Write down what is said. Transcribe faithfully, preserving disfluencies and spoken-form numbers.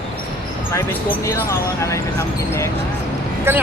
ไปเป็นกลุ่มนี้ต้องเอาอะไรไปทำกินเองนะ ก็เนี่ย